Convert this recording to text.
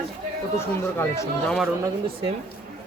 কত সুন্দর কালেকশন, জামার ওড়না কিন্তু সেম।